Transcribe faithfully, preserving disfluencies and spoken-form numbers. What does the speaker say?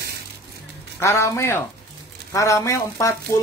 Karamel. Karamel empat puluh.